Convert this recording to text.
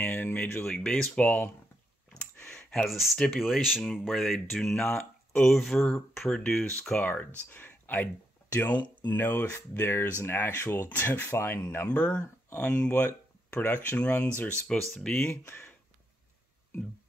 And Major League Baseball has a stipulation where they do not overproduce cards. I don't know if there's an actual defined number on what production runs are supposed to be,